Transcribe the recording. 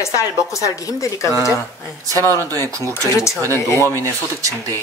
쌀 먹고 살기 힘드니까 그죠? 네. 새마을운동의 궁극적인 그렇죠. 목표는 예. 농어민의 소득 증대.